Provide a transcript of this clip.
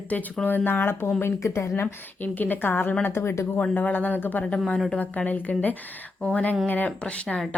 എടുത്ത് വെച്ചിക്കണു, നാളെ പോകുമ്പോൾ എനിക്ക് തരണം, എനിക്ക് എന്റെ കാറിൽ മണത്തെ വീട്ടിലേക്ക് കൊണ്ടുപോകണമെന്നൊക്കെ പറഞ്ഞിട്ട് ഉമ്മാനോട്ട് വെക്കാൻ നിൽക്കുന്നുണ്ട്. ഓനങ്ങനെ പ്രശ്നമാണ് കേട്ടോ.